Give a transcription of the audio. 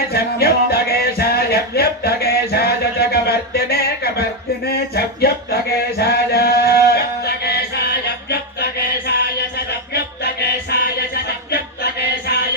చ వ్యుప్తకేశాయ వ్యుప్తకేశాయ చ కపర్దినే కపర్దినే చ వ్యుప్తకేశాయ. వ్యుప్తకేశాయ వ్యుప్తకేశాయ చ వ్యుప్తకేశాయ చ వ్యుప్తకేశాయ.